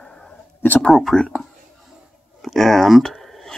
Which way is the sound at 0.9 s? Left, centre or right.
Centre.